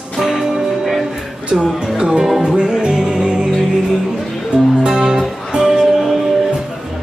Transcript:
Don't go away.